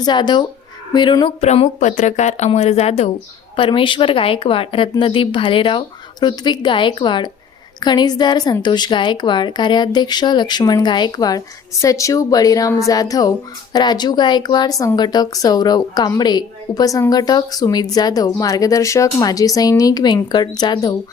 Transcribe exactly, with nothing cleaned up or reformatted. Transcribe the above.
जाधव, मिरवणूक प्रमुख पत्रकार अमर जाधव, परमेश्वर गायकवाड, रत्नदीप भालेराव, ऋत्विक गायकवाड, खनिजदार संतोष गायकवाड, कार्याध्यक्ष लक्ष्मण गायकवाड, सचिव बळीराम जाधव, राजू गायकवाड, संघटक सौरव कांबळे, उपसंघटक सुमित जाधव, मार्गदर्शक माजी सैनिक व्यंकट जाधव.